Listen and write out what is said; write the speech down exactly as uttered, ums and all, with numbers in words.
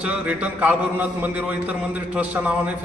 Return Kalbhairavnath मंदिर व इतर मंदिर ट्रस्टच्या नावाने.